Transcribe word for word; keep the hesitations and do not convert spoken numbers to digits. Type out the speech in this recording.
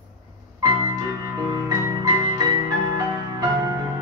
(no speech)